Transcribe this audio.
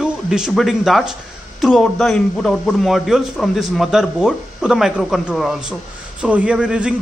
Distributing that throughout the input output modules from this motherboard to the microcontroller also. So here we are using